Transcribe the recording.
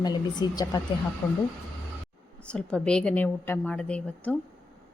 ಆಮೇಲೆ ಬಿಸಿ ಚಪಾತಿ ಹಾಕ್ಕೊಂಡು ಸ್ವಲ್ಪ ಬೇಗನೆ ಊಟ ಮಾಡಿದೆ ಇವತ್ತು.